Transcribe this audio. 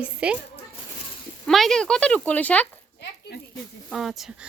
মা, এই জায়গায় কতটুকু কলই শাক? আচ্ছা।